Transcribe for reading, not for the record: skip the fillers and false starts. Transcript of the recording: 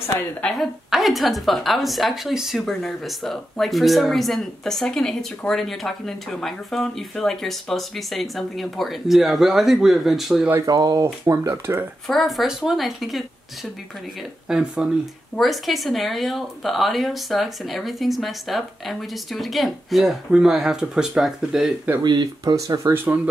Excited. I had tons of fun. I was actually super nervous though. Like for some reason, the second it hits record and you're talking into a microphone, you feel like you're supposed to be saying something important. Yeah, but I think we eventually like all warmed up to it. For our first one, I think it should be pretty good. And funny. Worst case scenario, the audio sucks and everything's messed up and we just do it again. Yeah, we might have to push back the date that we post our first one, but.